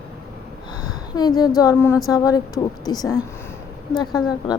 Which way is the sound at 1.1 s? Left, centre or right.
Centre.